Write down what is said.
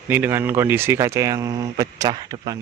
Ini dengan kondisi kaca yang pecah depan.